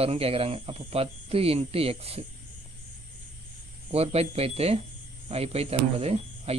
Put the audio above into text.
வரும்னு கேட்குறாங்க. அப்போ 10 இன்ட்டு எக்ஸ், ஒரு பத்து பத்து, ஐ பத்து 50.